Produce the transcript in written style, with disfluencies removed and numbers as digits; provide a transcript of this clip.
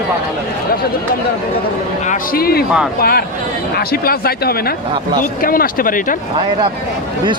80 পার, 80 plus যাইতে হবে না? হ্যাঁ, plus। দুধ কেমন আসতে পারে এটার? এটা 20।